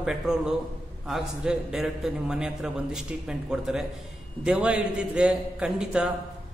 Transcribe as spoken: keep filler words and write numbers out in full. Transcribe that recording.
Petrol ಹಾಕ್ಸಿದ್ರೆ direct ನಿಮ್ಮ ಮನೆ ಹತ್ರ ಬಂದು ಟ್ರೀಟ್ಮೆಂಟ್ ಕೊಡ್ತಾರೆ. ದೆವ್ವ ಹಿಡ್ದಿದ್ರೆ ಖಂಡಿತ.